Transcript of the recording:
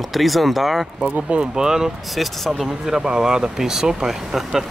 Três andar, bagulho bombando. Sexta, sábado, domingo vira balada. Pensou, pai?